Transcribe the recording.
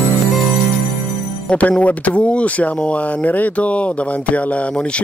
Open Web TV, siamo a Nereto, davanti al municipio.